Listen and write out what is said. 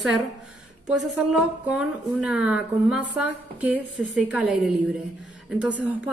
Puedes hacerlo con masa que se seca al aire libre. Entonces vos